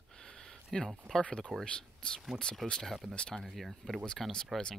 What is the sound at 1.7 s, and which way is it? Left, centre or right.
Speech, centre.